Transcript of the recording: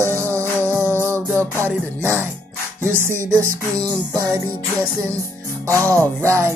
Love the party tonight. You see the screen body dressing all right.